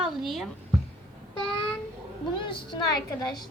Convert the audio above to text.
Alayım. Ben bunun üstüne arkadaşlar.